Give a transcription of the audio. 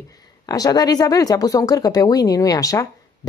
Așadar, Isabel ți-a pus-o în cârcă pe Winnie, nu-i așa?